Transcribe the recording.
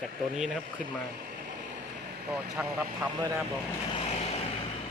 จากตัวนี้นะครับขึ้นมา ก็ช่างรับทำด้วยนะครับผม